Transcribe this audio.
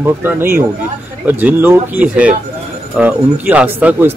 संभवता नहीं होगी, पर जिन लोगों की है उनकी आस्था को इस